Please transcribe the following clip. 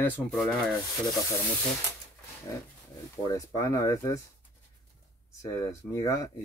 Es un problema que suele pasar mucho, ¿eh? El porexpán a veces se desmiga y